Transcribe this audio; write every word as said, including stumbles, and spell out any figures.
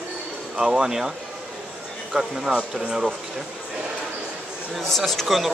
Алания. Как минават тренировките? За сега всичко е нормално.